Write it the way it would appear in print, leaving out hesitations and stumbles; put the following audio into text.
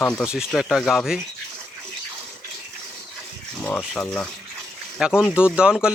শান্তশিষ্ট একটা গাভী মাশাআল্লাহ। এখন দুধ দহন করলে।